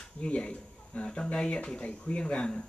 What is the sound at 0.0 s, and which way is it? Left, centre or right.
Speech, centre.